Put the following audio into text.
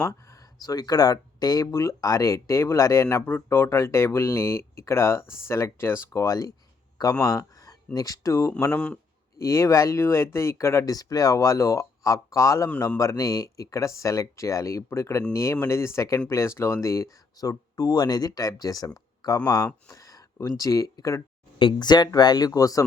So ఇక్కడ table అరే అన్నప్పుడు టోటల్ టేబుల్ని ఇక్కడ సెలెక్ట్ చేసుకోవాలి. కమా నెక్స్ట్ మనం ఏ వాల్యూ అయితే ఇక్కడ డిస్ప్లే అవ్వాలో ఆ కాలం నంబర్ని ఇక్కడ సెలెక్ట్ చేయాలి. ఇప్పుడు ఇక్కడ నేమ్ అనేది సెకండ్ ప్లేస్లో ఉంది. సో 2 అనేది టైప్ చేసాం. కమా ఉంచి ఇక్కడ ఎగ్జాక్ట్ వాల్యూ కోసం.